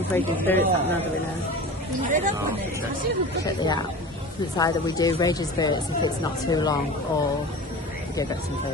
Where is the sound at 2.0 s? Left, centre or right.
Right.